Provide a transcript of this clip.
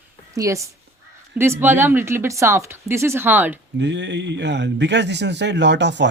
Yes, this badam little bit soft. This is hard. Yeah, because this inside lot of oil.